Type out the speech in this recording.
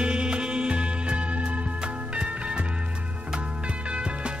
(no speech)